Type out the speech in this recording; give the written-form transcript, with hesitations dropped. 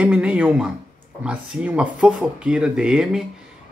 Nenhuma, mas sim uma fofoqueira DM.